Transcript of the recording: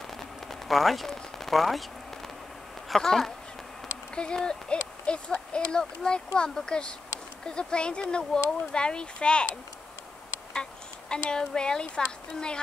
Why? Why? How come? Because it looked like one because the planes in the war were very thin and they were really fast and they